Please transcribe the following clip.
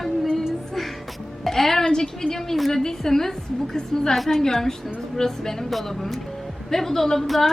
Geldiniz. Eğer önceki videomu izlediyseniz bu kısmı zaten görmüştünüz. Burası benim dolabım. Ve bu dolabı da